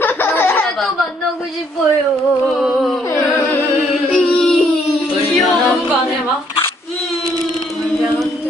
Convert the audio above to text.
나중에 또 만나고 싶어요. 귀여운 거 아니야, 막?